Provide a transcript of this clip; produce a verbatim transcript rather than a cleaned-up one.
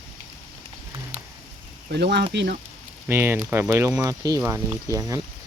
ไปลงมาพี่เนาะ แม่นข่อยบ่ได้ลงมาพี่วานนี้เที่ยงนั้น